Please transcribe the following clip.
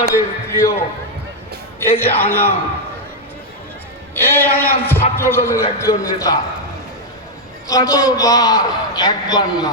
আমাদের প্রিয় এই যে আনাম, এই আনাম ছাত্র দলের একজন নেতা, কতবার, একবার না।